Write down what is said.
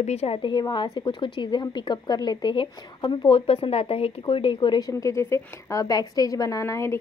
भी जाते हैं, वहाँ से कुछ कुछ चीज़ें हम पिकअप कर लेते हैं। हमें बहुत पसंद आता है कि कोई डेकोरेशन के जैसे बैक स्टेज बनाना है।